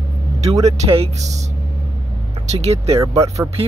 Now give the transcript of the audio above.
Do what it takes to get there. But for people